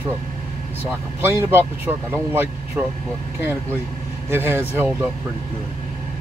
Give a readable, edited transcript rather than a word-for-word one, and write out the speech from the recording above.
Truck. So I complain about the truck. I don't like the truck, but mechanically it has held up pretty good.